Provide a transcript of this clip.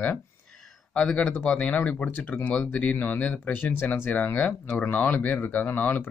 அதுக்கடுத்து பார்த்தீங்கன்னா இப்படி பிடிச்சிட்டு இருக்கும்போது திடீர்னு வந்து இந்த பிரஷன்ஸ் என்ன செய்கிறாங்க, ஒரு 4 பேர் இருக்காங்க. 4.